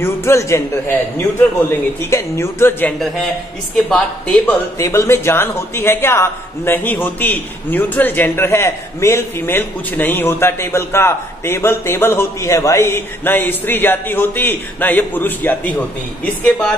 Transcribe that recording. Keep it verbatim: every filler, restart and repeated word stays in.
Neutral gender है, neutral बोलेंगे, ठीक है, न्यूट्रल जेंडर है। इसके बाद टेबल, टेबल में जान होती है क्या? नहीं होती, न्यूट्रल जेंडर है, मेल फीमेल कुछ नहीं होता टेबल का। टेबल टेबल होती है भाई, ना ये स्त्री जाति होती ना ये पुरुष जाति होती। इसके बाद।